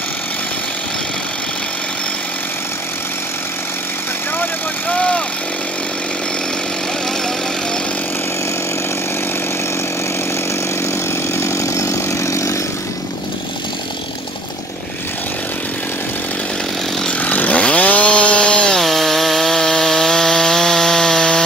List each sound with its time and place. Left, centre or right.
4.4 s vehicle: centre
11.3 s chainsaw: left
17.2 s chainsaw: centre